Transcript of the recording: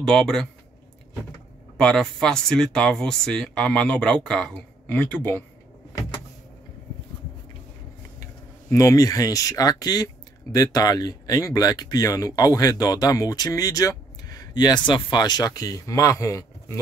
Dobra para facilitar você a manobrar o carro. Muito bom. Nome Rench aqui, detalhe em black piano ao redor da multimídia e essa faixa aqui marrom.